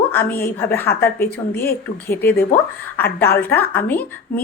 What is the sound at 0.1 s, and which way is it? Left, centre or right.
A woman's voice, centre.